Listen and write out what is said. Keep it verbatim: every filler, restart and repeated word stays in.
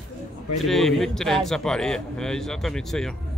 três mil e trezentos a parede. É exatamente isso aí, ó.